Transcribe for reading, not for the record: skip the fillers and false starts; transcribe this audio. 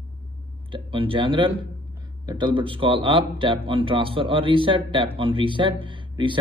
Tap on general, little bit scroll up, tap on transfer or reset, tap on reset.